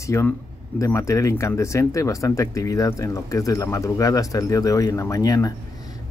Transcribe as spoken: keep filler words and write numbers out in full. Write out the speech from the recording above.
De material incandescente, bastante actividad en lo que es de la madrugada hasta el día de hoy en la mañana.